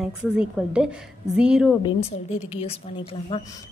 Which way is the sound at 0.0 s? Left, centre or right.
Centre.